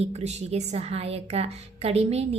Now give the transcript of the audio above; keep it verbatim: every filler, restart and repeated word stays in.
ಕೃಷಿಗೆ ಸಹಾಯಕ. ಕಡಿಮೆ.